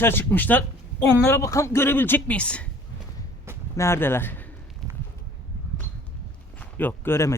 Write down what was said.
Çıkmışlar. Onlara bakalım, görebilecek miyiz? Neredeler? Yok, göremedim.